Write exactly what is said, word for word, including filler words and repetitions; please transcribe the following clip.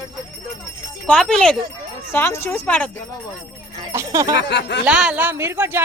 Copy లేదు, songs చూసి పాడొద్దు. లా లా మీరు కూడా.